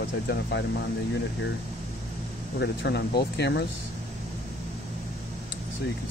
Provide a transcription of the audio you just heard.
It's identified them on the unit here. We're going to turn on both cameras so you can